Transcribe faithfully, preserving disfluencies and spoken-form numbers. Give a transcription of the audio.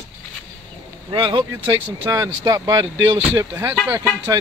Right, I hope you take some time to stop by the dealership. The hatchback and